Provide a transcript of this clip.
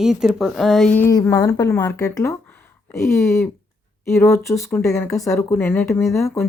ఈ మదనపల్లి మార్కెట్లో ఈరోజు చూసుకుంటే కనుక సరుకు నిన్నటి మీద కొంచెం.